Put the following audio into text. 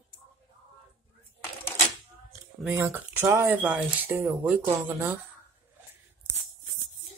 I mean, I could try if I stayed awake long enough.